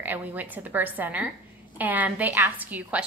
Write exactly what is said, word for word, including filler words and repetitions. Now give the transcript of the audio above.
And we went to the birth center, and they ask you questions.